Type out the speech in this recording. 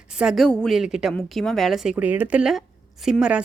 சக ஊழியர்கிட்ட முக்கியமாக வேலை செய்யக்கூடிய இடத்துல சிம்ம.